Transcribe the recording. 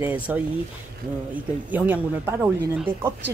이거 영양분을 빨아 올리는데 껍질.